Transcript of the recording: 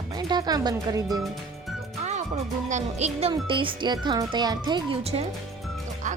આપણે ઢાંકણ બંધ કરી દેવું. તો આ આપણું ગુંદાનું એકદમ ટેસ્ટી અથાણું તૈયાર થઈ ગયું છે. તો આ